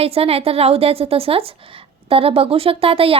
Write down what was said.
नाहीतर राहू द्यायचं तसंच. तर बघू शकता आता या.